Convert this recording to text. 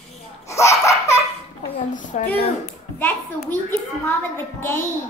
I got a spider. Dude, that's the weakest mob of the game.